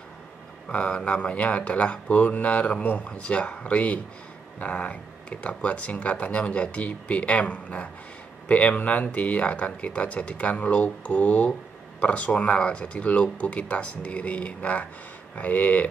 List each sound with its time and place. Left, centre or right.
0.7 s speech: left